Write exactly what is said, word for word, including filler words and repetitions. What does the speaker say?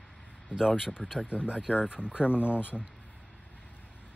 The dogs are protected in the backyard from criminals and